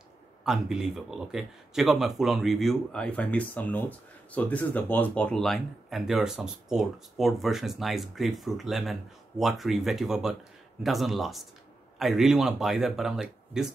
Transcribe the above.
Unbelievable, okay? Check out my full-on review if I missed some notes. So this is the Boss bottle line, and there are some sport. Sport version is nice, grapefruit, lemon, watery, vetiver, but doesn't last. I really want to buy that, but I'm like, this